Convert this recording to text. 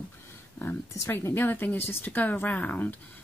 To straighten it. The other thing is just to go around.